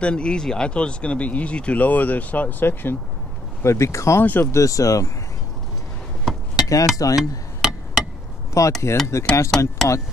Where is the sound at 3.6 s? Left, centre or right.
Left.